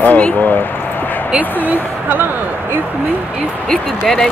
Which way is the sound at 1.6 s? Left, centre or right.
Right.